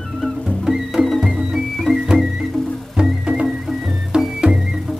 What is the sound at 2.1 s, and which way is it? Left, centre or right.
Music, centre.